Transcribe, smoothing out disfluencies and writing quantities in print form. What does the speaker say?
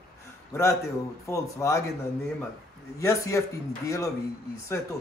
Brate, od Volkswagena nema, jesu jeftini dijelovi i sve to.